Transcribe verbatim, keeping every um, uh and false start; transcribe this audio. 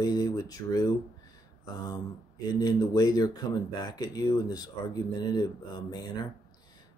They withdrew, um, and then the way they're coming back at you in this argumentative uh, manner.